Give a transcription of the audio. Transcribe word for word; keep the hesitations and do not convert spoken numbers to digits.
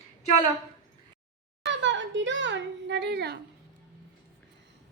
চলো। দিদুন, দাঁড়িয়ে যাও।